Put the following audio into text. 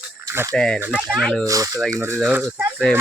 ಮತ್ತು ನನ್ನ ಚಾನಲ್ ಹೊಸದಾಗಿ ನೋಡಿದವರು ಸಬ್ಸ್ಕ್ರೈಬ್.